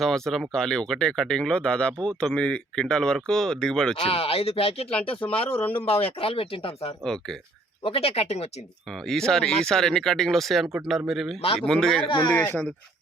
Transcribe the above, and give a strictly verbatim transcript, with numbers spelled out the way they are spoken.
సంవత్సరం ఖాళీ ఒకటే కటింగ్ లో దాదాపు తొమ్మిది క్వింటాల వరకు దిగుబడి వచ్చింది. ఆ, ఐదు ప్యాకెట్లు అంటే సుమారు రెండు బావు ఎకరాలు పెట్టింటాం సార్. ఓకే. ఒకటే కటింగ్ వచ్చింది. ఆ, ఈసారి ఈసారి ఎన్ని కటింగ్లు వస్తాయి అనుకుంటున్నారు మీరు ఇవి? మాకు సుమారుగా ముందుగా ముందుగా వేసినందుకు?